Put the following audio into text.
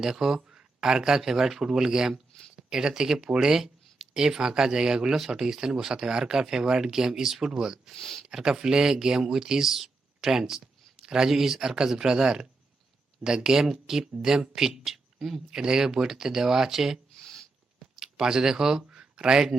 দেখো, Arka's favourite football game, এটা থেকে পড়ে এই ফাঁকা জায়গাগুলো সঠিক স্থানে বসাতে হবে। Arka favourite game is football. Arka play game with his friends. Raju is Arka's brother. The game keep them fit. এটা দেখে বইটাতে দেওয়া আছে। পাঁচে দেখো, রাইট।